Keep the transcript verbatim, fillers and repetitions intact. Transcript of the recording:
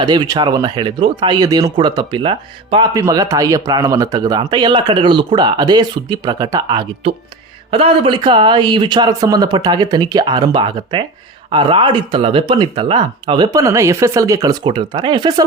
ಅದೇ ವಿಚಾರವನ್ನು ಹೇಳಿದ್ರು. ತಾಯಿಯದೇನು ಕೂಡ ತಪ್ಪಿಲ್ಲ, ಪಾಪಿ ಮಗ ತಾಯಿಯ ಪ್ರಾಣವನ್ನು ತೆಗೆದ ಅಂತ ಎಲ್ಲ ಕಡೆಗಳಲ್ಲೂ ಕೂಡ ಅದೇ ಸುದ್ದಿ ಪ್ರಕಟ ಆಗಿತ್ತು. ಅದಾದ ಬಳಿಕ ಈ ವಿಚಾರಕ್ಕೆ ಸಂಬಂಧಪಟ್ಟ ಹಾಗೆ ತನಿಖೆ ಆರಂಭ ಆಗುತ್ತೆ. ಆ ರಾಡ್ ಇತ್ತಲ್ಲ, ವೆಪನ್ ಇತ್ತಲ್ಲ, ಆ ವೆಪನ್ ಅನ್ನ F S ಎಲ್ಗೆ ಕಳಿಸ್ಕೊಟ್ಟಿರ್ತಾರೆ. F S L.